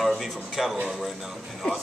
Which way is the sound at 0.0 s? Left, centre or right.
Centre.